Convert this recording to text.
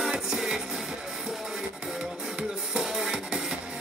Taste. Met a foreign girl with a foreign name.